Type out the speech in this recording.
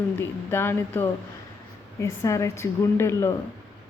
దానితో ఎస్ఆర్హెచ్ గుండెల్లో.